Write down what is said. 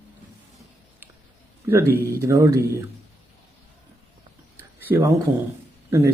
ပြီးတော့ဒီကျွန်တော်တို့ဒီရှေ့ပေါင်းခွန်နည်းနည်း။